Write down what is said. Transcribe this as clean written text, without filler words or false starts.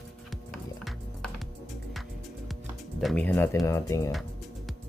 Ayan. Damihan natin ang ating